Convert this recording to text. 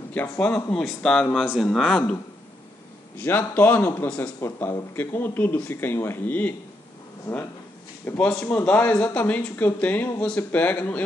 Que a forma como está armazenado já torna o processo portável, porque como tudo fica em URI, né, eu posso te mandar exatamente o que eu tenho, você pega.